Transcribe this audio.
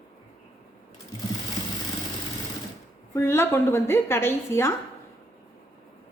ஃபுல்லாக கொண்டு வந்து கடைசியாக.